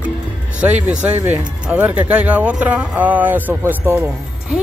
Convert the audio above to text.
Save, save. A ver que caiga otra. Ah, eso fue todo.